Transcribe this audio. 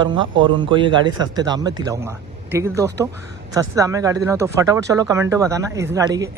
करूँगा और उनको ये गाड़ी सस्ते दाम में दिलाऊंगा। ठीक है दोस्तों, सस्ते दाम में गाड़ी दिलाऊँ तो फटाफट चलो कमेंट में बताना इस गाड़ी के।